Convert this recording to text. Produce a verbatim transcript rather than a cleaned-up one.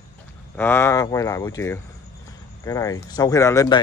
Đó, quay lại buổi chiều. Cái này sau khi đã lên đèn.